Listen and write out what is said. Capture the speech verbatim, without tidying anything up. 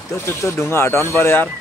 त्यो त्यो त्यो ढुङ्गा हटाउनु पर्यो यार।